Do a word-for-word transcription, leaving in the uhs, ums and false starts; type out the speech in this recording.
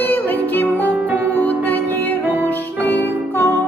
Біленьким укутані рушником.